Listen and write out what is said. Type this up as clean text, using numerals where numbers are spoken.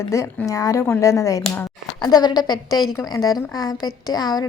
ഇത് ആരോ കൊണ്ടുവന്നതായിരുന്നു. അത് അവരുടെ പെറ്റായിരിക്കും. എന്തായാലും പെറ്റ് ആ ഒരു.